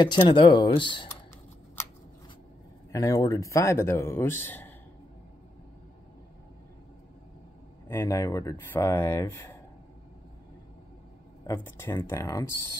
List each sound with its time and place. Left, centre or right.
0.0 s a man's voice: centre
2.9 s a man's voice: centre
7.9 s a man's voice: centre
11.4 s a man's voice: centre